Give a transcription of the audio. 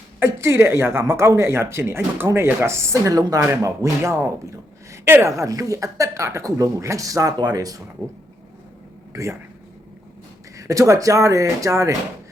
အဲ့ကြည့်တဲ့အရာကမကောင်းတဲ့အရာဖြစ်နေအဲ့မကောင်းတဲ့အရာကစိတ်နှလုံးသားထဲမှာဝင်ရောက်ပြီးတော့အဲ့ဒါကလူရဲ့အသက်တာတစ်ခုလုံးကိုလိုက်စားသွားတယ်ဆိုတာကိုတွေ့ရတယ်။တချို့ကကြားတယ်ကြားတယ်။